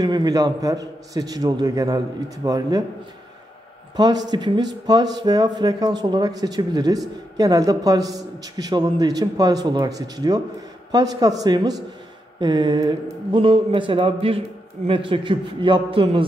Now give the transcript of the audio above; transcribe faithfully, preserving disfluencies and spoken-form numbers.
Miliamper seçili oluyor genel itibariyle. Pulse tipimiz pulse veya frekans olarak seçebiliriz. Genelde pulse çıkış alındığı için pulse olarak seçiliyor. Pulse katsayımız, e, bunu mesela bir metreküp yaptığımız